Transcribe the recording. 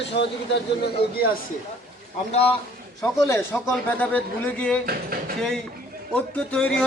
সহযোগিতার জন্য এগিয়ে আসছে। আমরা সকলে সকল ভেদাভেদ ভুলে গিয়ে সেই ঐক্য তৈরি।